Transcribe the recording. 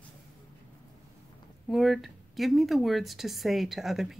Lord, give me the words to say to other people.